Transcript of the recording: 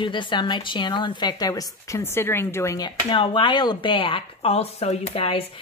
Do this on my channel. In fact, I was considering doing it. Now, a while back, also, you guys,